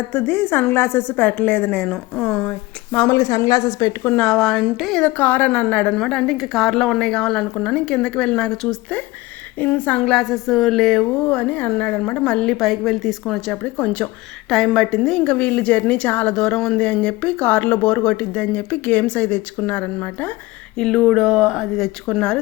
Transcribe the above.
శరత్ది sun glasses పెట్టలేదు నేను. మామూలుగా సన్ గ్లాసెస్ పెట్టుకున్నావా అంటే ఏదో కార్ అని అన్నాడు అనమాట. అంటే ఇంకా కార్లో ఉన్నాయి కావాలనుకున్నాను. ఇంకెందుకు వెళ్ళి నాకు చూస్తే సన్ గ్లాసెస్ లేవు అని అన్నాడు అనమాట. మళ్ళీ పైకి వెళ్ళి తీసుకొని వచ్చేప్పటికి కొంచెం టైం పట్టింది. ఇంకా వీళ్ళు జర్నీ చాలా దూరం ఉంది అని చెప్పి కార్లో బోర్ కొట్టిద్ది అని చెప్పి గేమ్స్ అవి తెచ్చుకున్నారనమాట. ఈ లూడో అది తెచ్చుకున్నారు.